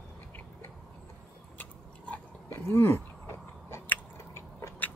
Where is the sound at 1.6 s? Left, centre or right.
Left.